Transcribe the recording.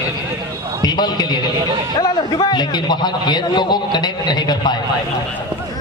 बिमल के लिए, लेकिन वहां गेंद को वो कनेक्ट नहीं कर पाए।